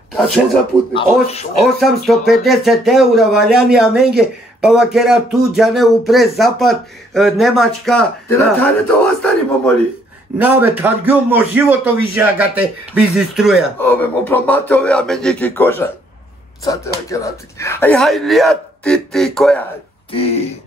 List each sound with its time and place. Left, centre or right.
0.1 s speech: centre
0.9 s speech: centre
1.6 s speech: centre
10.3 s speech: centre
20.1 s a sound: centre